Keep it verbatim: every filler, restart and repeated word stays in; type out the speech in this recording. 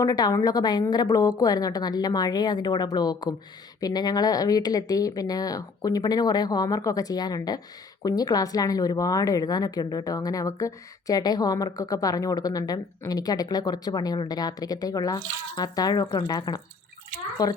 അതുകൊണ്ട് ടൗണിലൊക്കെ ഭയങ്കര ബ്ലോക്കുമായിരുന്നു കേട്ടോ. നല്ല മഴയും അതിന്റെ കൂടെ ബ്ലോക്കും. പിന്നെ ഞങ്ങൾ വീട്ടിലെത്തി. പിന്നെ കുഞ്ഞിപ്പെണ്ണിന് കുറേ ഹോംവർക്കൊക്കെ ചെയ്യാനുണ്ട്. കുഞ്ഞ് ക്ലാസ്സിലാണെങ്കിലും ഒരുപാട് എഴുതാനൊക്കെ ഉണ്ട് കേട്ടോ. അങ്ങനെ അവൾക്ക് ചേട്ടായി ഹോംവർക്കൊക്കെ പറഞ്ഞു കൊടുക്കുന്നുണ്ട്. എനിക്ക് അടുക്കളയിൽ കുറച്ച് പണികളുണ്ട്. രാത്രിക്കത്തേക്കുള്ള അത്താഴമൊക്കെ ഉണ്ടാക്കണം. കുറച്ച്.